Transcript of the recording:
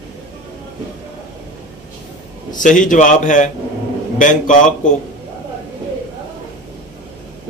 सही जवाब है बैंकॉक को।